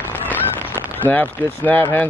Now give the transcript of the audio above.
Snaps, good snap, hands.